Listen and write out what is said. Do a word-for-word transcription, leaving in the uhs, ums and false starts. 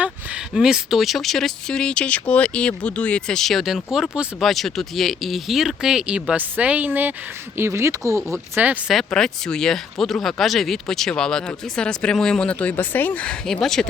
Місточок через цю річечку, і будується ще один корпус. Бачу, тут є і гірки, і басейни, і влітку це все працює. Подруга каже, відпочивала тут. І зараз прямуємо на той басейн, і бачите,